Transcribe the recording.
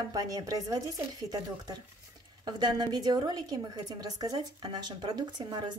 Компания-производитель «Фитодоктор». В данном видеоролике мы хотим рассказать о нашем продукте.